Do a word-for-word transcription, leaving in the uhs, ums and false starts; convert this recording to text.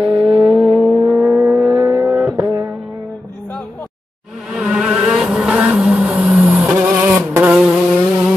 (no speech)